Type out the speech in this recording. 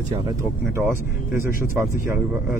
Jahre trocknet aus, der ist ja schon 20 Jahre über,